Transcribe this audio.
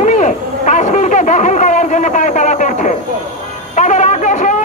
কাশ্মীরকে দখল করার জন্য পায়তারা করছে। তাদের আগ্রাসন।